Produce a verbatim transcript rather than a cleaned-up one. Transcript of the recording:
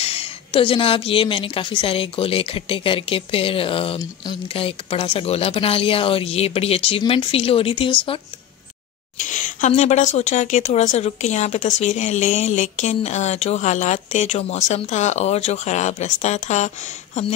तो जनाब ये मैंने काफ़ी सारे गोले इकट्ठे करके फिर उनका एक बड़ा सा गोला बना लिया और ये बड़ी अचीवमेंट फ़ील हो रही थी उस वक्त। हमने बड़ा सोचा कि थोड़ा सा रुक के यहाँ पे तस्वीरें लें, लेकिन जो हालात थे, जो मौसम था और जो ख़राब रास्ता था, हमने।